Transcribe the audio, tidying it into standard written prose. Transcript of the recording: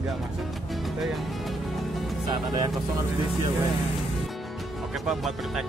Nggak masuk, kita yang Saat ada yang kosong harus diisi ya, Pak. Oke Pak, buat pertanyaan.